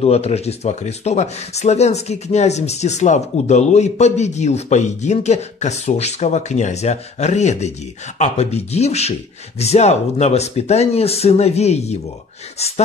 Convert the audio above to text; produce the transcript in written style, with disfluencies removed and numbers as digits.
От Рождества Христова славянский князь Мстислав Удалой победил в поединке косожского князя Редеди, а победивший взял на воспитание сыновей его.